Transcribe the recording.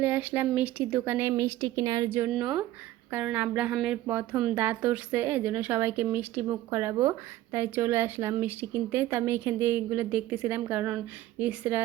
চলে আসলাম মিষ্টির দোকানে মিষ্টি কেনার জন্য, কারণ আব্রাহামের প্রথম দাঁত উঠছে, এজন্য সবাইকে মিষ্টি মুখ করাবো, তাই চলে আসলাম মিষ্টি কিনতে। তো আমি এখান দিয়ে এগুলো দেখতেছিলাম, কারণ ইসরা।